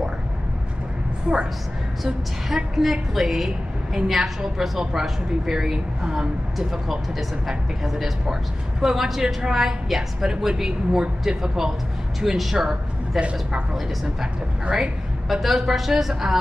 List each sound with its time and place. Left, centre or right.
1.3 s speech: centre
2.0 s a woman's voice: centre
13.2 s speech: right
14.7 s a woman's voice: centre